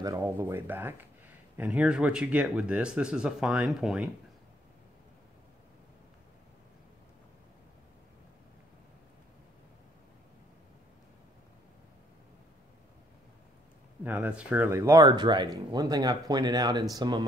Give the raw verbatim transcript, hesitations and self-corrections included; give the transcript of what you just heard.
It all the way back. And here's what you get with this. This is a fine point. Now that's fairly large writing. One thing I've pointed out in some of